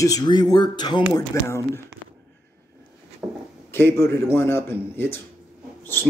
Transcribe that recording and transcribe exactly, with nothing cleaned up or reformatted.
Just reworked Homeward Bound. Capoed it one up and it's